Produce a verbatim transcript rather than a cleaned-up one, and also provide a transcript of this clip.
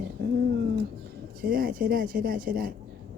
อืมใช้ได้ใช้ได้ใช้ได้ใช้ได้